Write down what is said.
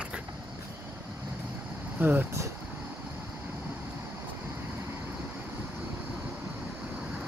Evet.